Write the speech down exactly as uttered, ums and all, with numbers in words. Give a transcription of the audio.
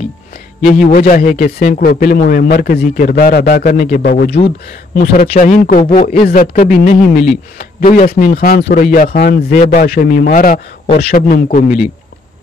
यही वजह है कि सैकड़ों फिल्मों में मरकज़ी किरदार अदा करने के बावजूद मुसर्रत शाहीन को वो इज़्ज़त कभी नहीं मिली जो यास्मीन खान, सुरैया खान, ज़ेबा, शमीम आरा और शबनम को मिली।